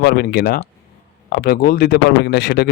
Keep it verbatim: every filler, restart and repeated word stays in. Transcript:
পারবেন কিনা, আপনি গোল দিতে পারবেন কিনা সেটা।